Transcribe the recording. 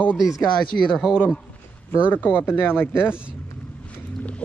Hold these guys, you either hold them vertical up and down like this,